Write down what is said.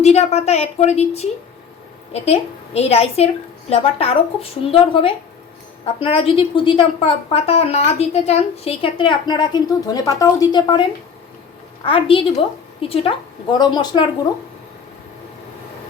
পুদিনা পাতা অ্যাড করে দিচ্ছি, এতে এই রাইসের ফ্লেভারটা আরও খুব সুন্দর হবে। আপনারা যদি পুদিনা পাতা না দিতে চান, সেই ক্ষেত্রে আপনারা কিন্তু ধনে পাতাও দিতে পারেন। আর দিয়ে দিব কিছুটা গরম মশলার গুঁড়ো।